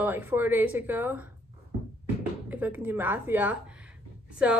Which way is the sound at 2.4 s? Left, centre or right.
Centre.